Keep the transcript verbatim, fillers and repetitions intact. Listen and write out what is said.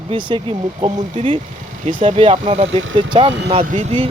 ছাব্বিশে কি মুখ্যমন্ত্রী হিসাবে আপনারা দেখতে চান, না দিদি?